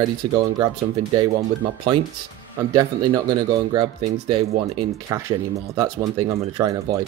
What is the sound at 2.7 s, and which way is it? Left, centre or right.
Speech, centre.